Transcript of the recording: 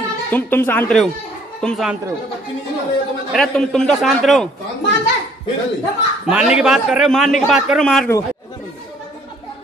तुम शांत रहो, तुम शांत रहो। अरे तुम तो शांत रहो। मारने की बात कर रहे हो, मारने की बात कर रहे हो, मार दो।